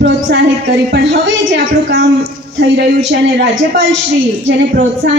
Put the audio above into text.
પ્રોત્સાહિત કરી. પણ હવે જે આપણું કામ થઈ રહ્યું છે અને રાજ્યપાલ શ્રી જેને પ્રોત્સાહન.